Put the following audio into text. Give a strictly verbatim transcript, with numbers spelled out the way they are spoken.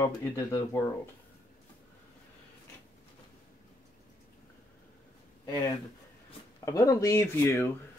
Into the world. And I'm gonna leave you.